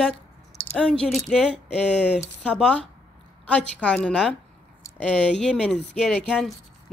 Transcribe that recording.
Öncelikle sabah aç karnına yemeniz gereken.